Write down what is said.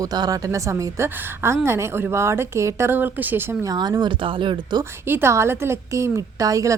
താറാട്ടിന്റെ സമയത്ത്. അങ്ങനെ ഒരുപാട് കേട്ടറിവുകൾക്ക് ശേഷം ഞാനും ഒരു താലം എടുത്തു. ഈ താലത്തിലൊക്കെ ഈ മിഠായികളൊക്കെ.